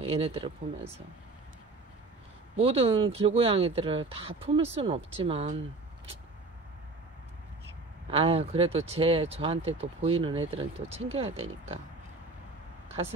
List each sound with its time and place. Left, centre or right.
0.0 s speech: centre
2.5 s speech: centre
8.1 s speech: centre